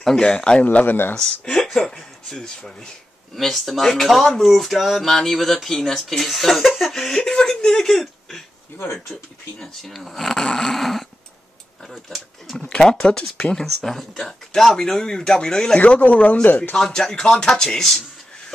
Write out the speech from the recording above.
I'm loving this. This is funny. Mr. Man It can't move, Dan. Manny with a penis, please don't. He's fucking naked. You got a drippy penis, you know that. How do I duck? Can't touch his penis now. How do I duck? Dan, we know you. Dan, we know you like. You gotta go around it. You can't touch his.